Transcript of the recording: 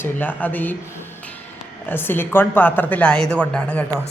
അത് ഈ സിലിക്കോൺ പാത്രത്തിലായതുകൊണ്ടാണ് കേട്ടോ.